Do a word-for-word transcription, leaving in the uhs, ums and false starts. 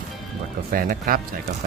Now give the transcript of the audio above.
บดกาแฟนะครับ ใส่กาแฟ